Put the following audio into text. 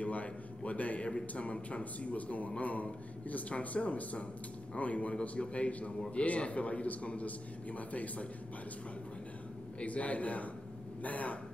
Like, well, dang, every time I'm trying to see what's going on, you're just trying to sell me something. I don't even want to go see your page no more. Because I feel like you're just going to just be in my face, like, buy this product right now. Exactly. Buy it now. Now.